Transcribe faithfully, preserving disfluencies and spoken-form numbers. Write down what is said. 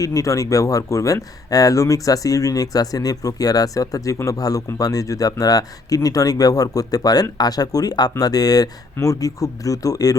Kidney tonic ব্যবহার করবেন। Lumix আছে, ইউরিনেক্স আছে, নেফ্রোকেয়ার আছে, অর্থাৎ যে কোনো ভালো কোম্পানির যদি আপনারা কিডনি টনিক ব্যবহার করতে পারেন, আশা করি আপনাদের মুরগি খুব দ্রুত এ।